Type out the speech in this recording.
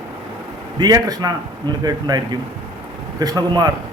ദിയ കൃഷ്ണ നിങ്ങൾ കേട്ടിട്ടുണ്ടായിരിക്കും. കൃഷ്ണകുമാർ.